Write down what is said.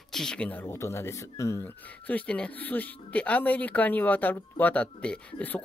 知識のある大人です。うん。そしてね、アメリカに渡って、そこ